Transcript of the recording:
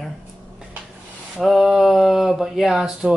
But yeah, I still